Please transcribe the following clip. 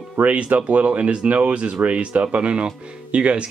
raised up a little, and his nose is raised up. I don't know. You guys